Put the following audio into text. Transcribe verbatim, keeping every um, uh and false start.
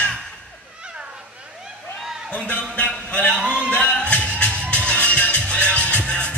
Onda, onda, olha a onda.